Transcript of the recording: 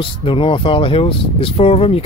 The Northala Hills. There's four of them. You